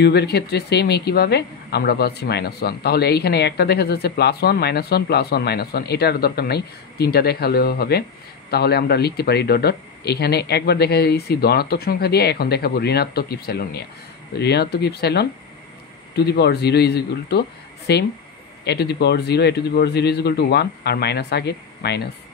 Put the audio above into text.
কিউবের ক্ষেত্রে সেম একইভাবে আমরা পাচ্ছি -1। তাহলে এইখানে একটা দেখা যাচ্ছে +1 -1 +1 -1, এটার দরকার নাই, তিনটা দেখালেও হবে। তাহলে আমরা লিখতে পারি ডট ডট, এখানে একবার দেখা দিয়েছি ধনাত্মক সংখ্যা দিয়ে, এখন দেখাবো ঋণাত্মক ইপসাইলন নিয়ে। ঋণাত্মক epsilon to the power 0 is equal to same a to the power 0, a to the power 0 is equal to 1, R minus আগে মাইনাস।